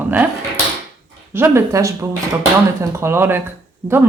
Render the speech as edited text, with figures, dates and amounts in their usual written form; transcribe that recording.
Żeby też był zrobiony ten kolorek do